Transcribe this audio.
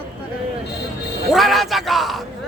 ওরা রাজাকার।